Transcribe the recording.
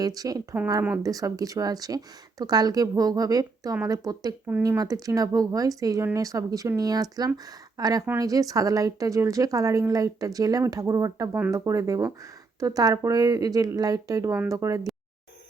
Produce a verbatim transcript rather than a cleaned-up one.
রয়েছে, ঠোঙার মধ্যে সব কিছু আছে। তো কালকে ভোগ হবে, তো আমাদের প্রত্যেক পূর্ণিমাতে চিঁড়া ভোগ হয়, সেই জন্যে সব কিছু নিয়ে আসলাম। আর এখন এই যে সাদা লাইটটা জ্বলছে, কালারিং লাইটটা জ্বেলে আমি ঠাকুর ঘরটা বন্ধ করে দেবো। তো তারপরে এই যে লাইট টাইট বন্ধ করে।